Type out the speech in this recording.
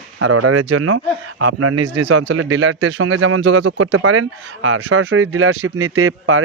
আর অর্ডারের জন্য আপনার নিজ নিজ অঞ্চলের ডিলারদের সঙ্গে যেমন যোগাযোগ করতে পারেন, আর সরাসরি ডিলারশিপ নিতে পারেন।